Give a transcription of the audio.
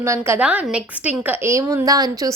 కదా, నెక్స్ట్ ఇంకా ఏముందా అని.